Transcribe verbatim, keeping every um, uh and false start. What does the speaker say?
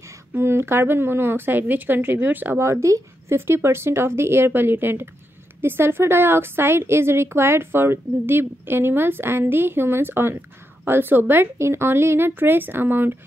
um, carbon monoxide, which contributes about the fifty percent of the air pollutant. The sulfur dioxide is required for the animals and the humans on also, but in only in a trace amount.